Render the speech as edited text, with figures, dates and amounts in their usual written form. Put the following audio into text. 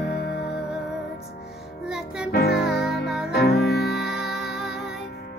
Let them come alive.